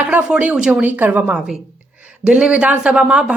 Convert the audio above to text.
ફટાકડા ફોડી ઉજવણી કરવામાં આવી. દિલ્હી વિધાનસભામાં.